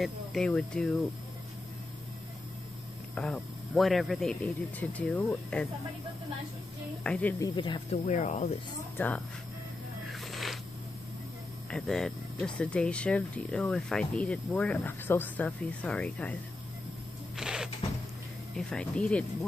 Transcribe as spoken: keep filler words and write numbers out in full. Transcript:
They would do um, whatever they needed to do, and I didn't even have to wear all this stuff. And then the sedation, you know, if I needed more, I'm so stuffy, sorry guys. If I needed more.